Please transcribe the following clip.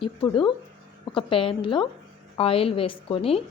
ఇప్పుడు ఒక ప్యాన్లో ఆయిల్ వేసుకొని.